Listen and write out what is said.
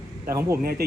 แต่ของผมเนี่ยจะ